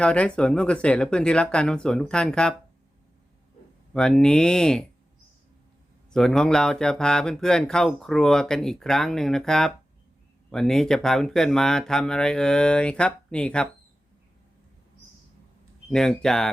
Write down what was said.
ชาวไทยสวนเมืองเกษตรและเพื่อนที่รักการทำสวนทุกท่านครับ วันนี้ สวนของเราจะพาเพื่อนๆเข้าครัวกันอีกครั้งหนึ่งนะครับ วันนี้จะพาเพื่อนๆมาทำอะไรเอ่ยครับ นี่ครับ เนื่องจาก